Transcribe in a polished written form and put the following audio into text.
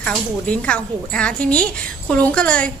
Kahoot ลิงก์ Kahoot นะคะทีนี้ครูรุ้งก็เลย